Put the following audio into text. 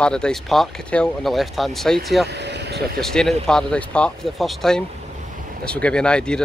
Paradise Park Hotel on the left hand side here. So if you're staying at the Paradise Park for the first time, this will give you an idea.